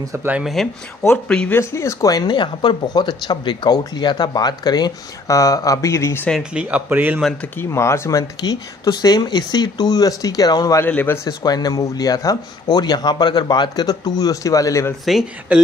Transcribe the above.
Supply में है और प्रीवियसली इस कॉइन ने यहाँ पर बहुत अच्छा ब्रेकआउट लिया था। बात करें अभी recently April month की, मार्च मंथ की, तो सेम इसी 2 USD के अराउंड वाले लेवल से इस कॉइन ने मूव लिया था। और यहाँ पर अगर बात करें तो 2 USD वाले लेवल से